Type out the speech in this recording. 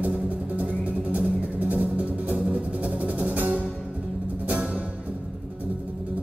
(no speech)